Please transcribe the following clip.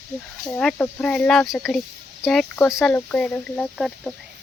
આટો ભરાય લાવશે ઘડી ઝટકો ચાલુ કર્યો એટલે કરતો.